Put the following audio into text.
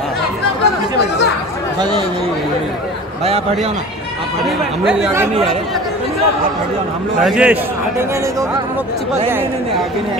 भाई आप हट जाओ ना, आप हट जाओ, हम लोग आगे नहीं जा रहे, आप हट जाओ ना, हम लोग राजेश हटेंगे नहीं तो तुम लोग चिपक जाएंगे। नहीं, आगे नहीं।